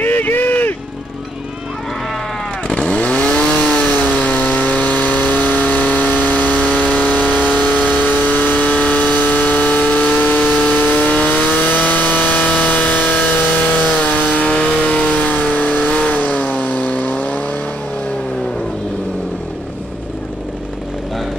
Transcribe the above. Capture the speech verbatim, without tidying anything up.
Nah.